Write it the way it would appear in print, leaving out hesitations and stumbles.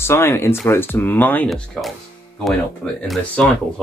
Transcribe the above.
Sine integrates to minus cos going up in this cycle.